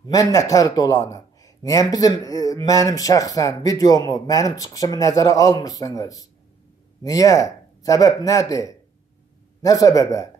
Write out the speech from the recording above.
Mən nətər dolanım? Niyə mənim şəxsən videomu, mənim çıxışımı nəzərə almırsınız? Niyə? Səbəb nədir? Nə səbəbə?